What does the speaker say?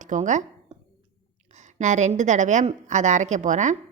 நான் 2 தடவையாக அதை அரைக்க போகிறேன்.